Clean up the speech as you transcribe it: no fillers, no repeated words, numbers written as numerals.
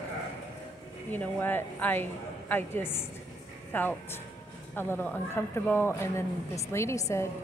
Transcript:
You know what? I just felt a little uncomfortable, and then this lady said,